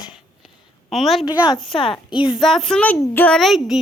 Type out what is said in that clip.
Onlar biri atsa izzatına göre.